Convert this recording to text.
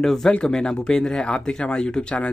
Welcome, मेरा नाम भूपेंद्र है, आप देख रहे हैं हमारा यूट्यूब चैनल।